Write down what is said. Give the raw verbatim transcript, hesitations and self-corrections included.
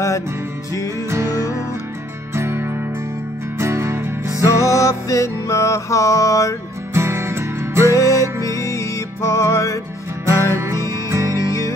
I need you. Soften my heart, break me apart. I need you.